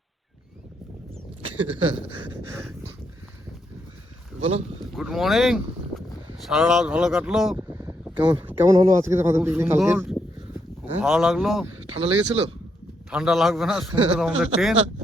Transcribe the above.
বলো। Good morning, সারা রাত ভালো কাটলো। কেমন কেমন হলো আজকে আমাদের পিকনিক? কালকে খুব ভালো লাগলো। ঠান্ডা লেগেছিল? ঠান্ডা লাগবে না, সুন্দর আমাদের ট্রেন।